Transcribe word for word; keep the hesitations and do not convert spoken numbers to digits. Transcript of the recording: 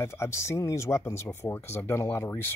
I've, I've seen these weapons before because I've done a lot of research.